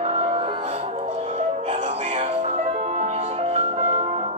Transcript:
Hello, Leah.